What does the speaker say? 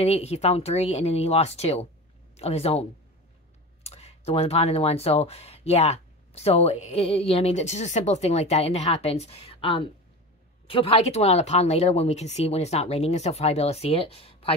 He found 3, and then he lost 2 of his own. The one in the pond and the one. So, yeah. So, you know what I mean? It's just a simple thing like that, and it happens. He'll probably get the one out of the pond later when we can see when it's not raining and stuff. Probably be able to see it. Probably.